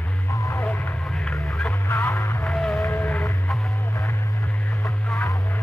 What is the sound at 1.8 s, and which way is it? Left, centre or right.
Music, left.